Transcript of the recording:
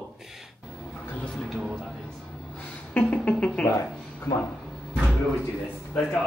What a lovely door that is. Right, come on. We always do this. Let's get